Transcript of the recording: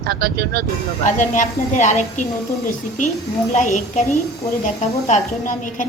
থাকার জন্য ধন্যবাদ। আজ আমি আপনাদের আরেকটি নতুন রেসিপি মোগলাই এগ কারি করে দেখাবো। তার জন্য আমি এখানে